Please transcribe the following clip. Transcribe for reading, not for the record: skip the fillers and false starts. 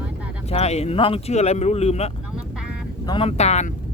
ตาดำ ใช่ น้องชื่ออะไรไม่รู้ลืมแล้ว น้องน้ำตาล น้องน้ำตาล